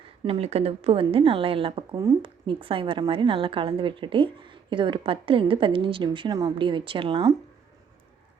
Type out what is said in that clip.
நம்மளுக்கு அந்த உப்பு வந்து நல்லா எல்லா பக்கமும் மிக்ஸ் ஆகி வர மாதிரி நல்லா கலந்து விட்டுட்டு இதை ஒரு 10லேருந்து 15 நிமிஷம் நம்ம அப்படியே வச்சிடலாம்.